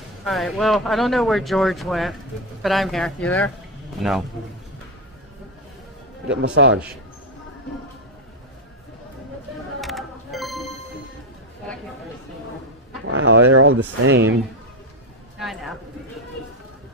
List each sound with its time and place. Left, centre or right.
0.2 s speech: centre
6.2 s a man's voice: right
9.8 s music: centre
13.0 s a man's voice: right
15.3 s a sound: centre